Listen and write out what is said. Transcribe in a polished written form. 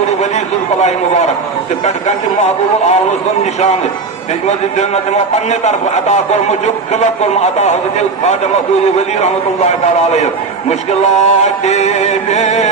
ولی سٕنٛز کلاہِ مُبارک تہٕ پٮ۪ٹھٕ کنہِ چھُ محبوب عالم سُنٛد نِشانہٕ۔ ییٚتہِ منٛز یہِ جنت یِمو پننہِ طرفہٕ عطا کوٚرمُت چھُ، خلعت کوٚرمُت عطا حضرت خواجہ مسعود ولی رحمۃ اللہ تعالیٰ علیہ۔ مشکلات بے۔